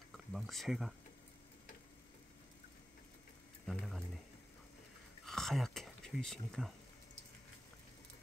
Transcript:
금방 새가 날아갔네. 하얗게 펴 있으니까.